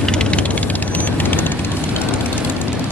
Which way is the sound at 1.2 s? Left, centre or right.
Left.